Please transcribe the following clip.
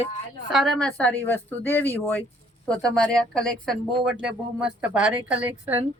સારામાં સારી વસ્તુ દેવી હોય તો તમારે આ કલેક્શન બહુ એટલે બહુ મસ્ત ભારે કલેક્શન.